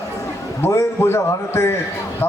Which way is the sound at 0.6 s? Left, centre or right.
Left.